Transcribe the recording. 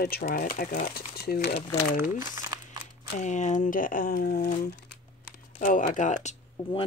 Try it. I got two of those. And, oh, I got one.